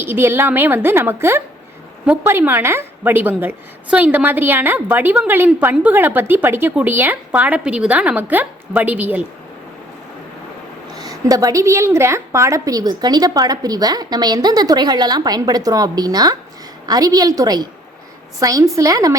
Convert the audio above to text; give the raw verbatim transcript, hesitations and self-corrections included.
இது எல்லாமே வந்து நமக்கு முப்பரிமாண வடிவங்கள். ஸோ இந்த மாதிரியான வடிவங்களின் பண்புகளை பற்றி படிக்கக்கூடிய பாடப்பிரிவு தான் நமக்கு வடிவியல். இந்த வடிவியல்ங்கிற பாடப்பிரிவு, கணித பாடப்பிரிவை நம்ம எந்தெந்த துறைகளெல்லாம் பயன்படுத்துகிறோம் அப்படின்னா, அறிவியல் துறை, சயின்ஸில் நம்ம.